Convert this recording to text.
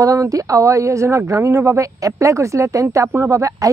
প্ৰধানমন্ত্ৰী আৱাস যোজনা গ্ৰামীণৰ বাবে এপ্লাই কৰিছিলে, তেন্তে আপোনাৰ বাবে আহি।